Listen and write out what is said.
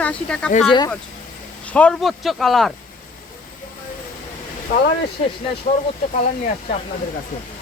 80 টাকা। এই যে সর্বোচ্চ কালার, কালারের শেষ নাই, সর্বোচ্চ কালার নিয়ে আসছে আপনাদের কাছে।